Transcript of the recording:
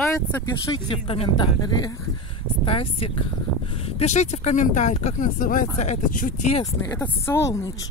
Пишите в комментариях. Стасик. Пишите в комментариях, как называется этот чудесный, этот солнечный.